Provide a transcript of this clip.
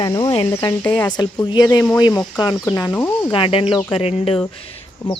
ఎందుకంటే అసలు పుయ్యదేమో ఈ మొక్క అనుకున్నాను. గార్డెన్లో ఒక 2